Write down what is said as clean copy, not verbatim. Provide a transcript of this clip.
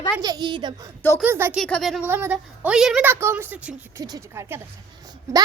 Bence iyiydim. 9 dakika beni bulamadı. O 20 dakika olmuştu çünkü küçücük arkadaşlar. Ben